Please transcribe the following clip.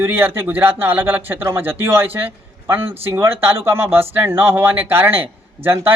મજૂરી અર્થે ગુજરાતના અલગ અલગ ક્ષેત્રોમાં જતી હોય છે, પણ સિંગવડ તાલુકામાં બસ સ્ટેન્ડ ન હોવાને કારણે જનતા.